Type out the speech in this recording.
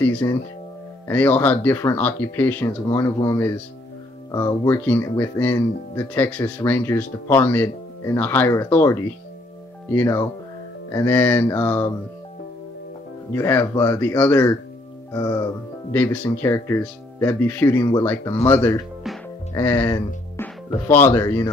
Season, and they all have different occupations. One of them is working within the Texas Rangers Department in a higher authority, you know. And then you have the other Davidson characters that be feuding with like the mother and the father.